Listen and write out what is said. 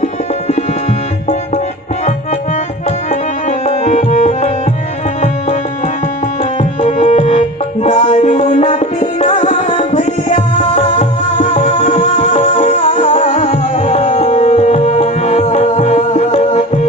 दारू न पीना भैया।